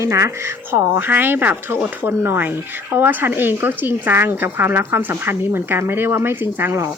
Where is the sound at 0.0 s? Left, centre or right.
Right.